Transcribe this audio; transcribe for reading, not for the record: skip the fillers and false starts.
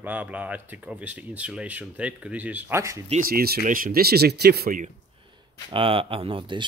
Blah, blah. I took obviously insulation tape because this is actually this insulation. This is a tip for you. Oh, not this.